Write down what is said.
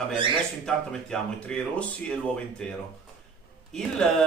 Va bene, adesso intanto mettiamo i tre rossi e l'uovo intero. Il